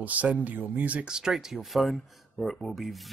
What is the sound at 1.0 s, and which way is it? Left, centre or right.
Speech, centre.